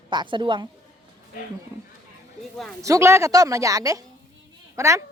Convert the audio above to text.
ปากสะดวง สุกเลยข้าวต้มน่ะ อยากเด้ ป้าดำ